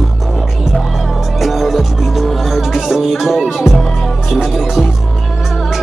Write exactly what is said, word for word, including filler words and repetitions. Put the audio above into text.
And I heard that you be doing, I heard you be stealing your clothes. Can I get a clean?